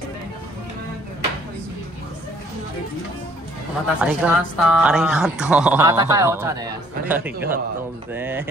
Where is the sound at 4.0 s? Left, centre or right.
Centre.